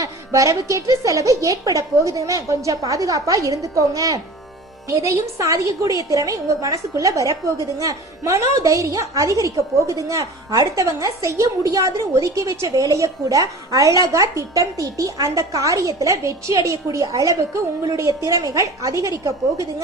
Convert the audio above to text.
வரவுக்கேற்ற செலவு ஏற்பட போகுதுங்க. கொஞ்சம் பாதுகாப்பா இருந்துக்கோங்க. எதையும் சாதிக்கக்கூடிய திறமை உங்க மனசுக்குள்ள வரப்போகுதுங்க. மனோதைரியம் அதிகரிக்க போகுதுங்க. அடுத்தவங்க செய்ய முடியாதுன்னு ஒதுக்கி வச்ச வேலையை கூட அழகா திட்டம் தீட்டி அந்த காரியத்துல வெற்றி அடையக்கூடிய அளவுக்கு உங்களுடைய திறமைகள் அதிகரிக்க போகுதுங்க.